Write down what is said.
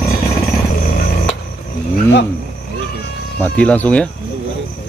Mati langsung ya.